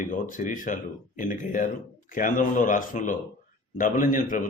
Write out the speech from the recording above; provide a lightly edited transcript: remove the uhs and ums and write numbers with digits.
గౌతు శిరీషాలు ఎన్నికయ్యారు. కేంద్రంలో, రాష్ట్రంలో డబుల్ ఇంజిన్ ప్రభుత్వం.